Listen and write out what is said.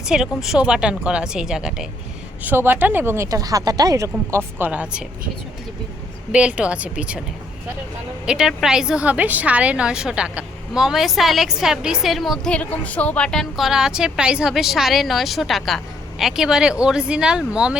এরকম show button করা আছে এই জায়গাটায়, শো বাটন, এবং এটার হাতাটা এরকম কফ করা আছে, বেল্টও আছে পিছনে। এটার প্রাইসও হবে 950 টাকা। মমেসা অ্যালেক্স ফ্যাব্রিক্সের মধ্যে এরকম শো বাটন করা আছে, প্রাইস হবে 950 টাকা। একেবারে অরিজিনাল মমে।